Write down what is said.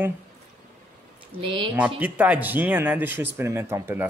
Leite. Uma pitadinha, né? Deixa eu experimentar um pedaço.